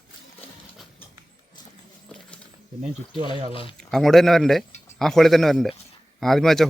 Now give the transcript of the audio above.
പിന്നെയും ചുറ്റി വളയാനുള്ള. അങ്ങോട്ട് തന്നെ വരണ്ടേ, ആ ഹോളിൽ തന്നെ വരണ്ടേ. ആദ്യം വെച്ച.